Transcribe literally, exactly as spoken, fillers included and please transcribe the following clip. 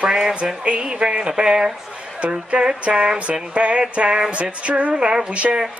Friends and even a bear. Through good times and bad times, it's true love we share.